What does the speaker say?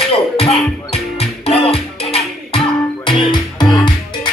Go. Ha.